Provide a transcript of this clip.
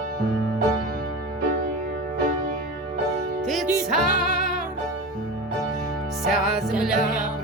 Ти цар, вся земля.